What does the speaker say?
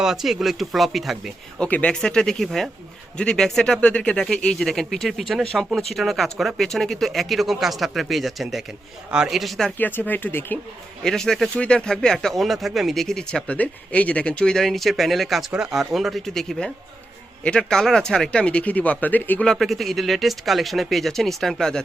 আছে, এগুলো একটু ফ্লপি থাকবে। ওকে, ব্যাক সাইডটা দেখি ভাইয়া। যদি ব্যাক সাইডটা আপনাদেরকে দেখে, এই যে দেখেন পিঠের পিছনে সম্পূর্ণ ছিটানো কাজ করা, পেছনে কিন্তু একই রকম কাজটা আপনারা পেয়ে যাচ্ছেন দেখেন। আর এটার সাথে আর কি আছে ভাই একটু দেখি। এটার সাথে একটা চুড়িদার থাকবে, একটা ওড়না থাকবে, আমি দেখিয়ে দিচ্ছি আপনাদের। এই যে দেখেন চুড়িদারের নিচের প্যানেলে কাজ করা, আর ওড়নাটা একটু দেখি ভাইয়া। এটার কালার আছে আরেকটা, আমি দেখিয়ে দিব আপনাদের। এগুলো আপনারা কিন্তু ঈদের লেটেস্ট কালেকশনে পেয়ে যাচ্ছেন ইস্টার্ন প্লাজা।